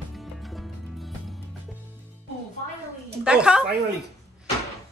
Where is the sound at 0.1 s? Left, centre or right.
Centre.